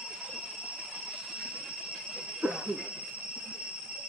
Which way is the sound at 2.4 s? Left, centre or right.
Right.